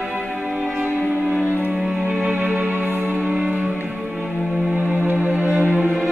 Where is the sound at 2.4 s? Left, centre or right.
Right.